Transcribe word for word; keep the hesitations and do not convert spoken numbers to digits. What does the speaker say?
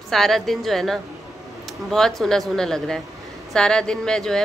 सारा दिन जो है ना बहुत सुना सुना लग रहा है। सारा दिन मैं जो है।